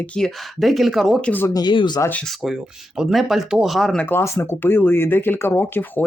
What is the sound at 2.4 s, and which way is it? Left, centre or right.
Speech, centre.